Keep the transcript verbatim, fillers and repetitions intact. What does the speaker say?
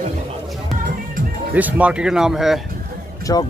इस मार्केट का नाम है चौक।